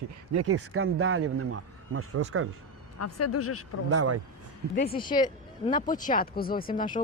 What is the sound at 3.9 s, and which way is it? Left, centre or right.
Speech, right.